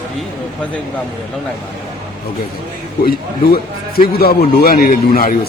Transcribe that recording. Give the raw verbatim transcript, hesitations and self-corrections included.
ဒီခွဲစိတ်ကုသမှုတွေလုပ်နိုင်ပါတယ်။ ဟုတ်ကဲ့ဟိုလူဆေးကုသဖို့လိုအပ်နေတဲ့လူနာတွေကို။